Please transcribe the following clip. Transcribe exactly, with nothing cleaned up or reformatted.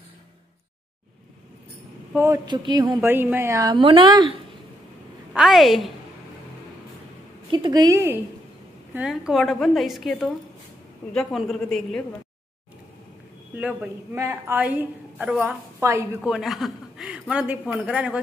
पहुंच चुकी हूँ भाई मैं यहाँ। मोना आए कित गई है? कवाड़ा बंद है इसके तो, जा फोन करके देख लियो एक बार। लो भाई मैं आई और वाह पाई भी कौन है। मैंने दी फोन करा।